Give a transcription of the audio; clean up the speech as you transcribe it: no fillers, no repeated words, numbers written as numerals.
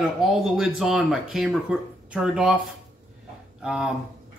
All the lids on, my camera turned off.